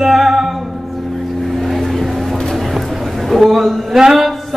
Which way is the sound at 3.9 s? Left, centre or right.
Centre.